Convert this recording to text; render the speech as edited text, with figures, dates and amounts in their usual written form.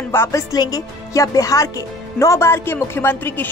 वापस लेंगे या बिहार के 9 बार के मुख्यमंत्री की।